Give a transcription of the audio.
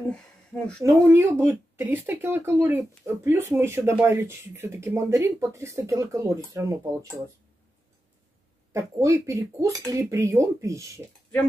Но у нее будет 300 килокалорий. Плюс мы еще добавили чуть-чуть все-таки мандарин, по 300 килокалорий все равно получилось. Такой перекус или прием пищи. Прям.